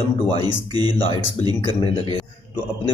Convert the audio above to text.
Device की lights blink करने लगे तो अपने।